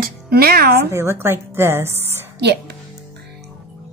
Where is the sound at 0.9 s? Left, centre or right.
Right.